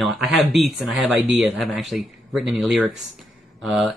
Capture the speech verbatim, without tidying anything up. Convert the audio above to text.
I have beats and I have ideas. I haven't actually written any lyrics uh,